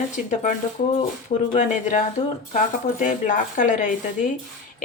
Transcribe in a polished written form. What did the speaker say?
చింతపండుకు పురుగు అనేది రాదు, కాకపోతే బ్లాక్ కలర్ అవుతుంది.